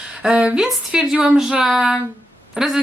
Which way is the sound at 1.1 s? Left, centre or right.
Right.